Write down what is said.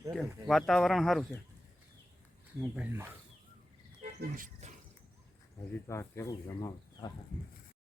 વાતાવરણ સારું છે મોબાઈલમાં, મસ્ત. હજી તો આ કેવું જમાવ.